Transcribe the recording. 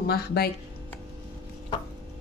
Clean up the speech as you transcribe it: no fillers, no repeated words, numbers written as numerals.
Rumah baik.